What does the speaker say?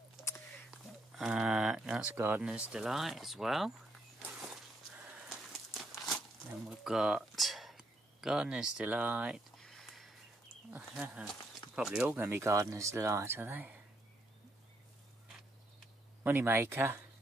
That's Gardener's Delight as well. Then we've got Gardener's Delight. Probably all going to be Gardener's Delight, are they? Moneymaker.